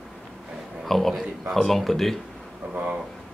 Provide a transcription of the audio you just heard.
I How long per day? About.